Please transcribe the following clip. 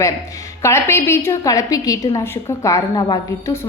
ಕಳಪೆ ಬೀಜ, ಕಳಪೆ ಕೀಟನಾಶಕ ಕಾರಣವಾಗಿದ್ದು.